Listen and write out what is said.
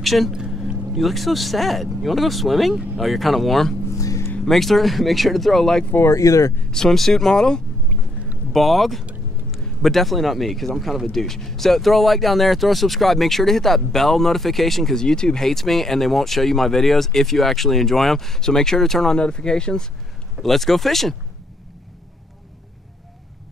You look so sad. You want to go swimming? Oh, you're kind of warm. Make sure to throw a like for either swimsuit model, Bog, but definitely not me, because I'm kind of a douche. So throw a like down there, throw a subscribe. Make sure to hit that bell notification, because YouTube hates me and they won't show you my videos if you actually enjoy them. So make sure to turn on notifications. Let's go fishing.